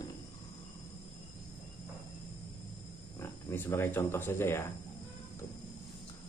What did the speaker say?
Nah, ini sebagai contoh saja ya. Tuh.